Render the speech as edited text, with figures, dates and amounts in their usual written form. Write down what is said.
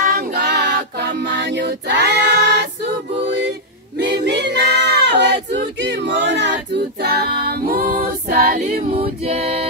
Anga kama nyota ya asubuhi, mimi nawe tukimwona tutamusalimuje.